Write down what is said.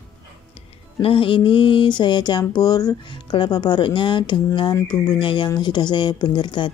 Nah, ini saya campur kelapa parutnya dengan bumbunya yang sudah saya blender tadi.